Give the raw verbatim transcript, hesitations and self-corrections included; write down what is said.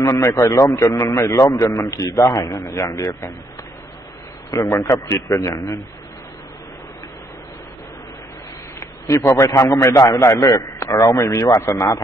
มันไม่ค่อยล้มจนมันไม่ล้มจนมันขี่ได้นั่นอย่างเดียวกัน เรื่องบังคับจิตเป็นอย่างนั้น นี่พอไปทำก็ไม่ได้ไม่ได้เลิกเราไม่มีวาสนา